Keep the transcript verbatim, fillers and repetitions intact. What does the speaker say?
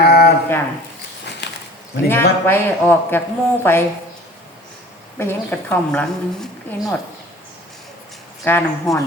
บ จ้า วันนี้ ย่างไปออกจากหมู่ไป ไปเห็นกระท่อมหลังหนึงพี่นวด กาน้ำห้อน